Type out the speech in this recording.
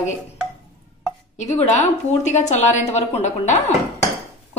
ఇవి కూడా పూర్తిగా చల్లారేంత వరకు ఉండకుండా.